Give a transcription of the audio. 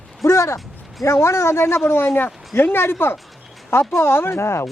புரியாடா, என் owner வந்தால் என்ன பண்ணுவான்? என்ன அடிப்பான். அப்போ அவன்.